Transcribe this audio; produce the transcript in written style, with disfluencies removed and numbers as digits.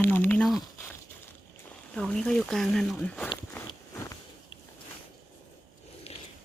ถนนพี่น้อง ดอกนี้ก็อยู่กลางถนน